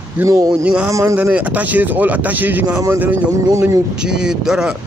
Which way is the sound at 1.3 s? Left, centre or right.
Centre.